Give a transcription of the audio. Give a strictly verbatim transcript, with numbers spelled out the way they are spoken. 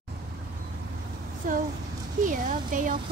So here they are.